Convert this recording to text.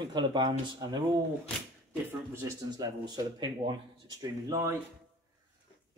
Colour bands, and they're all different resistance levels. So the pink one is extremely light.